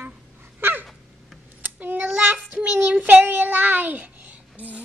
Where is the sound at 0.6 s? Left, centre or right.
Right.